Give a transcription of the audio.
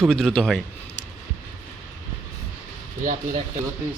খুবই দ্রুত হয়। আপনার একটা।